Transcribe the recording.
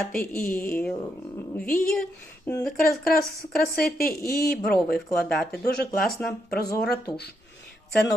І вії красити, і брови вкладати. Дуже класна прозора туш. Це.